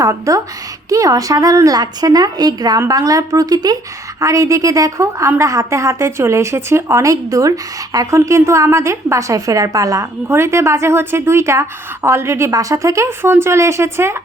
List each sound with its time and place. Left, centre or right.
0.0 s a woman's voice: right
4.2 s a woman's voice: right